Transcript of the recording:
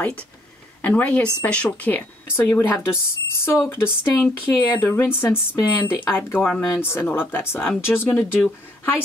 And right here is special care. So you would have the soak, the stain care, the rinse and spin, the add garments, and all of that. So I'm just going to do high.